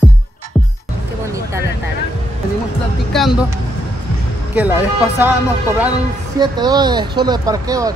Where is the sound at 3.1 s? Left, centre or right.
Centre.